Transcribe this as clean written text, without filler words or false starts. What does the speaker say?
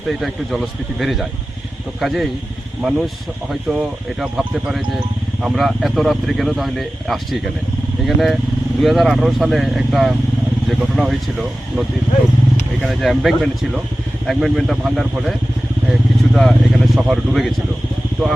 এটা একটু জলস্ফীতি বেড়ে যায়। তো কাজেই মানুষ হয়তো এটা ভাবতে পারে যে আমরা এত রাত্রে কেন তাহলে আসছি এখানে। এখানে 2018 সালে একটা যে ঘটনা হয়েছিল, নদীর এখানে যে এমব্যাঙ্কমেন্ট ছিল, এমব্যাঙ্কমেন্টটা ভাঙার ফলে কিছুটা এখানে শহর ডুবে গেছিল। তো।